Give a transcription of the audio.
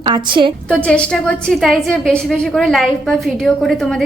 আছে। তো চেষ্টা করছি তাই যে বেশি বেশি করে লাইভ বা ভিডিও করে তোমাদের।